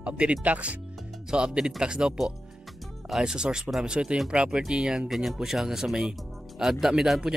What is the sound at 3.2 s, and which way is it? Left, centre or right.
Speech, centre.